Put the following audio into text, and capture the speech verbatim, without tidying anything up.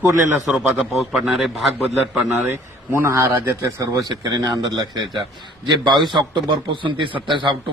विखुरलेल्या स्वरूपाचा पाऊस पडणार आहे, भाग बदलत पडणार आहे. म्हणून हा राज्यातल्या सर्व शेतकऱ्यांनी अंदाज लक्षात घ्यायचा. जे बावीस ऑक्टोबर पासून ते सत्तावीस ऑक्टोबर.